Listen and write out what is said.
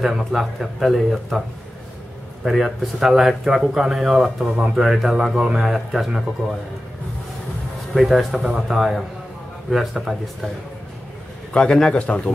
Suunnitelmat lähteä peliin, jotta periaatteessa tällä hetkellä kukaan ei ole aloittava, vaan pyöritellään kolmea jätkää siinä koko ajan. Spliteistä pelataan ja yhdestä päkistä. Ja kaiken näköistä on tullut.